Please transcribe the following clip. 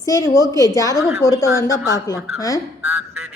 சரி, ஓகே. ஜாதகம் பொருத்தம் வந்தால் பார்க்கலாம். ஆ. சரி.